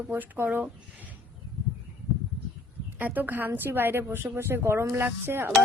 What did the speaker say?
Post করো। এত ঘামছি বাইরে বসে বসে, গরম লাগছে আবার।